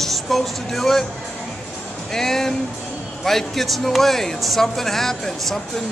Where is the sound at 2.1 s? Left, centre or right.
Centre.